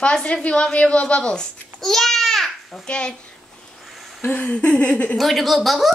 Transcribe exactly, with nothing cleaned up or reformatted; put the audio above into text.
Pause it if you want me to blow bubbles. Yeah. Okay. Want me to blow bubbles?